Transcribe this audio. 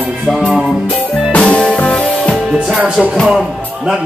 We found. The time shall come, not.